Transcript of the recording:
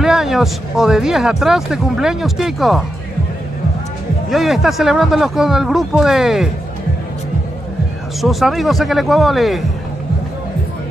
Cumpleaños o de días atrás de cumpleaños Kiko. Y hoy está celebrándolos con el grupo de sus amigos en el Ecuavóley.